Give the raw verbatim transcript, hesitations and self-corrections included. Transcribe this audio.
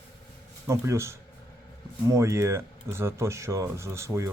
Ну, плюс моє за те, що за свою.